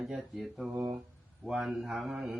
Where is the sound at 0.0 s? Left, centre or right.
Centre.